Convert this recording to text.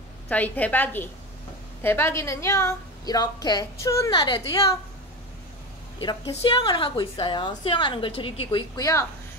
저희 대박이는요, 이렇게 추운 날에도요, 이렇게 수영을 하고 있어요. 수영하는 걸 즐기고 있고요.